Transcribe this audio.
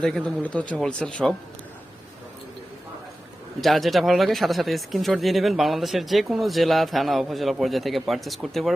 কিন্তু মূলত হচ্ছে হোলসেল শপ। যার যেটা ভালো লাগে সাথে সাথে স্ক্রিনশট দিয়ে নেবেন। বাংলাদেশের যে কোনো জেলা, থানা, উপজেলা পর্যায় থেকে পারচেস করতে পারবেন।